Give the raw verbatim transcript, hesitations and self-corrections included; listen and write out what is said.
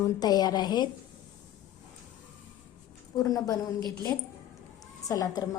तयार आहेत, पूर्ण बनवून घेतलेत. चला तर मग.